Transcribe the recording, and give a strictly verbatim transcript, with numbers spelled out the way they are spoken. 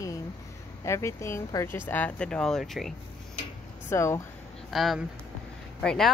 Everything purchased at the Dollar Tree. So, um, right now.